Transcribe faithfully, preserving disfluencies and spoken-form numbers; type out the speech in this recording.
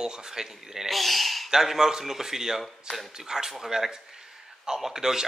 Vergeet niet iedereen even een duimpje omhoog te doen op een video. Ze hebben natuurlijk hard voor gewerkt. Allemaal cadeautjes.